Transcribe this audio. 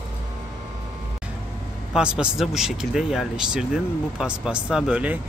Paspası da bu şekilde yerleştirdim. Bu paspas da böyle.